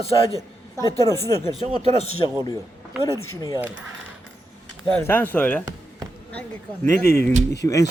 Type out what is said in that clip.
Sadece ne taraf su dökersen o taraf sıcak oluyor. Öyle düşünün yani. Yani Sen söyle. Hangi konuda? Ne dedin? Şimdi en